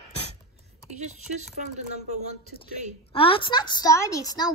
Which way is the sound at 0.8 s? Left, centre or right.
Right.